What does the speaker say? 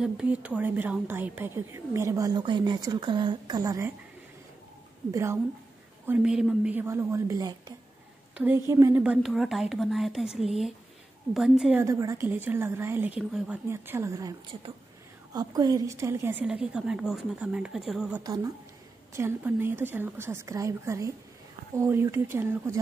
भी थोड़े brown type है, क्योंकि मेरे बालों का ये नेचुरल कलर है ब्राउन और मेरी मम्मी के बाल ऑल ब्लैक है। तो देखिए मैंने बन थोड़ा टाइट बनाया था, इसलिए बन से ज़्यादा बड़ा क्लेचर लग रहा है, लेकिन कोई बात नहीं, अच्छा लग रहा है मुझे। तो आपको हेयर स्टाइल कैसे लगी कमेंट बॉक्स में कमेंट कर ज़रूर बताना। चैनल पर नहीं है तो चैनल को सब्सक्राइब करें और यूट्यूब चैनल को।